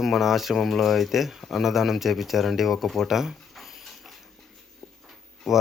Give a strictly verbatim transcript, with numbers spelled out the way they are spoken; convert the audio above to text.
మన ఆశ్రమంలో అయితే అన్నదానం చేపించారండి ఒక పూట.